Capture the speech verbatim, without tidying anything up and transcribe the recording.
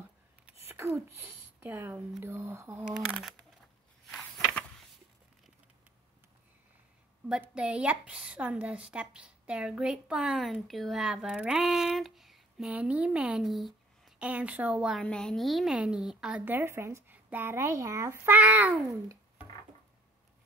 Scoots down the hall. But the yeps on the steps, they're great fun to have around. Many, many, and so are many, many other friends that I have found.